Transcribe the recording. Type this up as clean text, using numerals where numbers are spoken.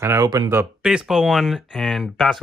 And I opened the baseball one and basketball.